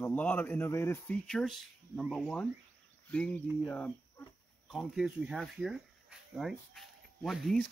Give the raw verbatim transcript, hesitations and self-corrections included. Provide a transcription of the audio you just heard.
A lot of innovative features. Number one being the um, concaves we have here, right? What these